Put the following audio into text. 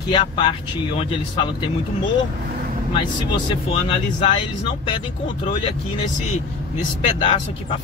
Aqui é a parte onde eles falam que tem muito morro, mas se você for analisar, eles não pedem controle aqui nesse pedaço aqui para